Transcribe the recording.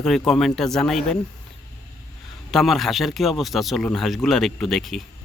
করি কমেন্টে জানাইবেন। তো আমার হাঁসের কি অবস্থা, চলুন হাঁসগুলার একটু দেখি।